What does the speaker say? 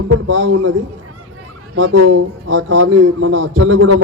Temple బాగున్నది మాకు. ఆ కాలనీ మన చల్లగూడ.